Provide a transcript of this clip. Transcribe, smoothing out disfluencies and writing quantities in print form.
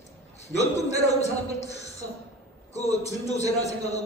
연금 내라고 사람들 다 그 준조세라 생각하고.